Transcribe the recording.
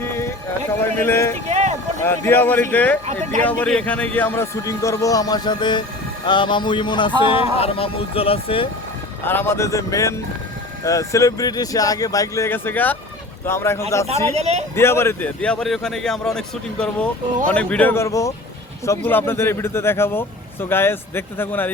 সবাই মিলে দিয়াবাড়িতে, এই দিয়াবাড়ি এখানে গিয়ে আমরা শুটিং করব। আমার সাথে মামু ইমন আছে আর মামু উজ্জ্বল আছে, আর আমাদের যে মেন সেলিব্রিটি সে আগে বাইক নিয়ে গেছে গা। তো আমরা এখন যাচ্ছি দিয়াবাড়িতে। দিয়াবাড়ির ওখানে গিয়ে আমরা অনেক শুটিং করব, অনেক ভিডিও করব, সবগুলো আপনাদের এই ভিডিওতে দেখাবো। সো গাইস, দেখতে থাকুন আর।